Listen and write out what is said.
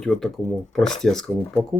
В такому простецькому пакунку.